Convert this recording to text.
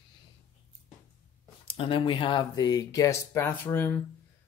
And then we have the guest bathroom.